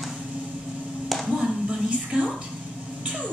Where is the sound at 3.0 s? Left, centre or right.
Right.